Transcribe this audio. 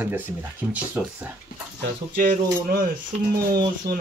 됐습니다. 김치 소스. 자, 속재료는 순무순.